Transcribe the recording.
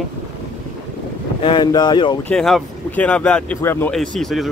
And you know, we can't have that if we have no AC. So these are